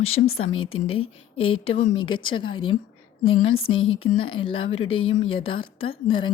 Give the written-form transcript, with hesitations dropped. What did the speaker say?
മോശം സമയത്തിന്റെ ഏറ്റവും മികച്ച കാര്യം നിങ്ങൾ സ്നേഹിക്കുന്ന എല്ലാവരുടെയും യഥാർത്ഥ നിറങ്ങൾ.